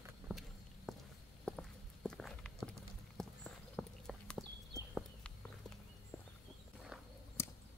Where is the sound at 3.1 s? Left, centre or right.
Centre.